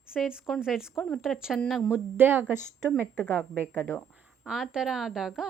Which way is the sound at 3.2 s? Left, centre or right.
Left.